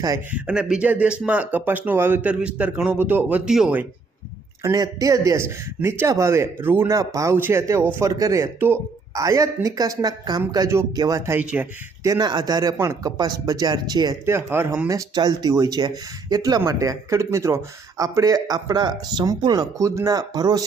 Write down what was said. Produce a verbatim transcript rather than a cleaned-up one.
થાય અને બીજા દેશમાં કપાસનો વાવેતર વિસ્તાર ઘણો બધો વધ્યો હોય અને તે દેશ નીચા ભાવે રૂના ભાવ છે તે ઓફર કરે, તો આયાત નિકાસના કામકાજો કેવા થાય છે તેના આધારે પણ કપાસ બજાર છે તે હર હંમેશ ચાલતી હોય છે. એટલા માટે ખેડૂત મિત્રો, આપણે આપણા સંપૂર્ણ ખુદના ભરોસે.